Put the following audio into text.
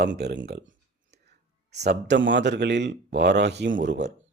பெறுங்கள். சப்த மாதர்களில் வாராகியும் ஒருவர்.